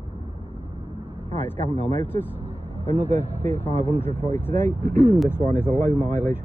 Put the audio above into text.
Hi, it's Gavin Mill Motors. Another Fiat 500 for you today. This one is a low mileage.